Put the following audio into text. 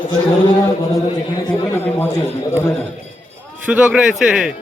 গদাদা যেখানে থাকবেন আপনি মঞ্চে আসবেন। গদাদা। সুযোগ রয়েছে।